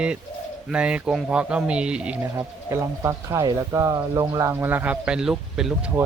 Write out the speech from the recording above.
ในกรงเพาะก็มีอีกนะครับกำลังฟักไข่แล้วก็ลงรังมาแล้วครับ เป็นลูกโทน